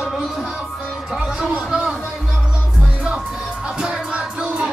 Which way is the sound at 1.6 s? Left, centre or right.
Centre.